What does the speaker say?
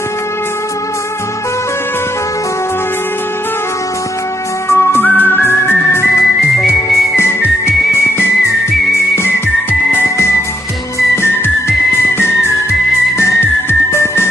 (no speech)